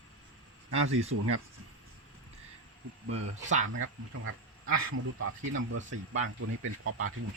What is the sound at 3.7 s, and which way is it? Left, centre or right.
Speech, right.